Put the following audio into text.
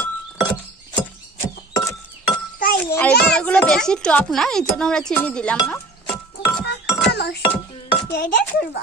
আর এই বড়িগুলো বেশি টক না, এই জন্য আমরা চিনি দিলাম না।